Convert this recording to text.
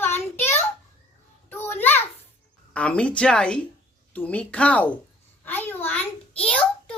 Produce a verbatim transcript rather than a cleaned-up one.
Want you to laugh. আমি চাই তুমি খাও। I want you to.